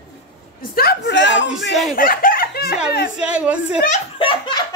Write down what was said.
Stop playing with me. See, I will share.